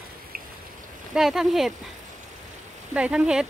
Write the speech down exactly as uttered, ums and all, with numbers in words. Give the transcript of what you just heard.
ได้ทั้งเห็ด ได้ทั้งเห็ด